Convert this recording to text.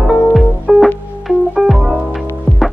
(no speech)